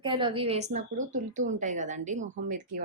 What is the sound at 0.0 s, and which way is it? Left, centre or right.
A woman's voice, centre.